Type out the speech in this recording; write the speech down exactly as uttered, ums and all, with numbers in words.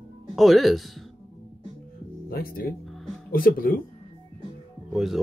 Oh, it is. Nice, dude. Oh, is it blue? Or is it?